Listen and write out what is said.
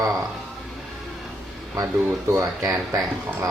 มาดูตัวแกนแต่งของเรา